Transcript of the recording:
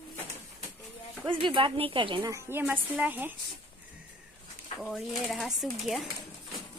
कुछ भी बात नहीं कर रहे ना। ये मसला है और ये रहा सूख गया।